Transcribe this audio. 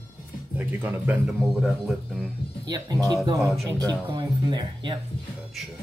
Like you're gonna bend them over that lip and yep, and keep going, and keep going from there. Yep. Gotcha.